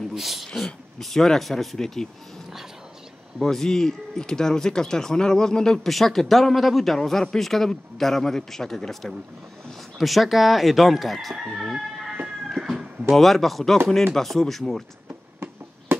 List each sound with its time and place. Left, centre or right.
0.1 s speech: centre
3.3 s speech: centre
9.9 s chicken: centre
11.7 s a sound: centre
13.1 s chicken: centre
14.1 s speech: centre
15.0 s a sound: right